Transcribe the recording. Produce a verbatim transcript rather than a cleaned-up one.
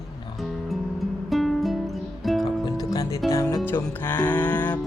เนาะ ขอบคุณทุกการติดตามรับชมครับ